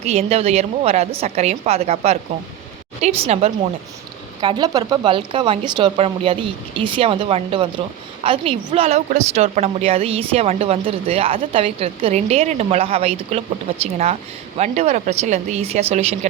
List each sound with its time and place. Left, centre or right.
0.0 s a woman's voice: right